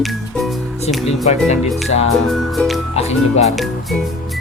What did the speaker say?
Simpleng park lang dito sa aking lugar.